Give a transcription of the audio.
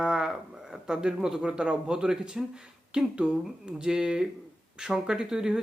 তাদের মতো করে তারা অব্যাহত রেখেছেন। কিন্তু যে সংখ্যাটি তৈরি হয়েছে।